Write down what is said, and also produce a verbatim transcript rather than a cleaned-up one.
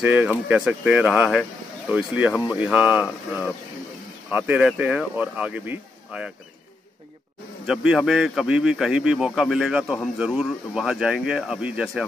से हम कह सकते हैं रहा है, तो इसलिए हम यहाँ आते रहते हैं और आगे भी आया करेंगे। जब भी हमें कभी भी कहीं भी मौका मिलेगा तो हम ज़रूर वहाँ जाएंगे। अभी जैसे।